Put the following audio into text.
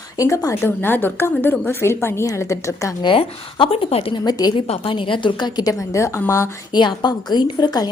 எங்கே பார்த்தோம்னா துர்கா வந்து ரொம்ப ஃபீல் பண்ணி அழுதுட்டு இருக்காங்க. அப்படின்னு பார்த்து நம்ம தேவி பாப்பா நேராக துர்கா கிட்ட வந்து, அம்மா என் அப்பாவுக்கு இன்னொரு கல்யாணம்.